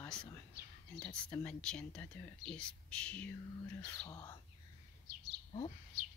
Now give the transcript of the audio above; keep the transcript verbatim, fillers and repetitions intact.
Blossom. And that's the magenta there is beautiful. Oh.